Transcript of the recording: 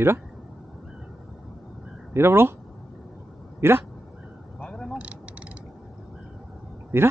Mira. Mira, bro. Mira. Bagre, ¿no? Mira.